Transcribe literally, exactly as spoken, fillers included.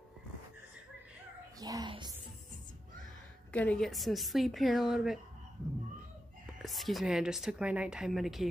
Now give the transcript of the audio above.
Yes. Gonna get some sleep here in a little bit. Excuse me, I just took my nighttime medication.